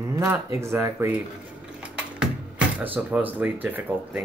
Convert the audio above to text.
Not exactly a supposedly difficult thing.